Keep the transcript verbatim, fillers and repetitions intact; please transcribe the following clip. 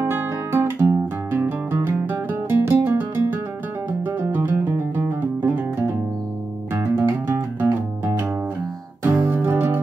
(no speech)